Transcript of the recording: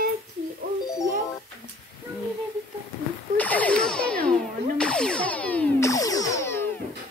Aquí un pie. No, mi bebito. Disculpa, no me pisaste.